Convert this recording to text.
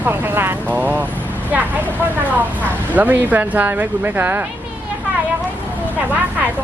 ของทางร้าน อ๋อ อยากให้ทุกคนมาลองค่ะ แล้วมีแฟรนไชส์ไหมคุณแม่ค้า ไม่มีค่ะ ยังไม่มีแต่ว่าขายตรง